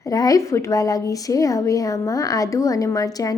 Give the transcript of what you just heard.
રાઈ ફૂટવા લાગી છે. હવે આમાં આદુ અને મરચાં.